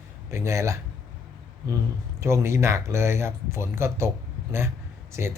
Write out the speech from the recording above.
เป็นไงล่ะ ช่วงนี้หนักเลยครับ ฝนก็ตกนะเศรษ